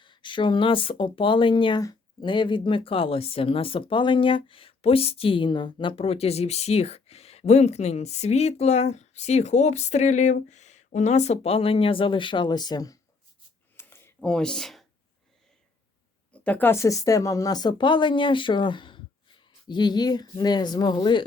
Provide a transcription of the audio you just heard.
Що в нас опалення не відмикалося. В нас опалення постійно на протязі всіх вимкнень світла, всіх обстрілів у нас опалення залишалося. Ось. Така система в нас опалення, що її не змогли.